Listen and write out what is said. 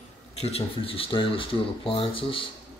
Kitchen features stainless steel appliances.